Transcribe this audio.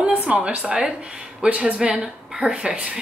On the smaller side, which has been perfect.